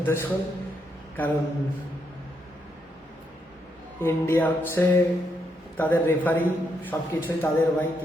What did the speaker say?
জন, কারণ ইন্ডিয়া হচ্ছে তাদের রেফারি, সব কিছুই তাদের ভাই।